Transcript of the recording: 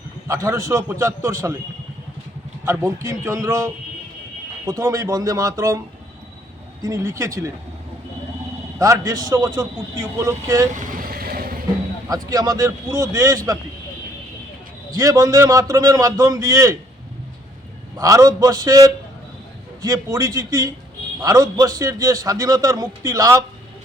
1875 সালে আর বঙ্কিমচন্দ্র প্রথম এই বন্দে মাতরম তিনি লিখেছিলেন। তার 150 বছর পূর্তি উপলক্ষে আজকে আমাদের পুরো দেশব্যাপী যে বন্দে মাতরমের মাধ্যম দিয়ে ভারতবর্ষের যে পরিচিতি, ভারতবর্ষের যে স্বাধীনতার মুক্তি লাভ।